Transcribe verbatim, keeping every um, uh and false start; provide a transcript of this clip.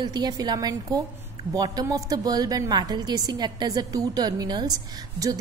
मिलती है filament को। Bottom of the bulb and metal casing act as a two terminals. जो।